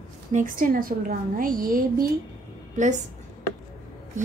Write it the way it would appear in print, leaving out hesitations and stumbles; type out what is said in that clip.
Next என்ன சொல்கிறாங்க? AB plus.